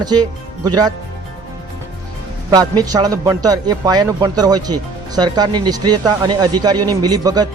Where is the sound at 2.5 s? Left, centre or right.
Centre.